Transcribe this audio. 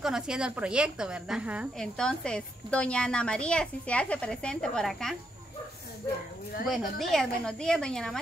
Conociendo el proyecto, ¿verdad? Ajá. Entonces, doña Ana María, si se hace presente por acá. Buenos días, doña Ana María.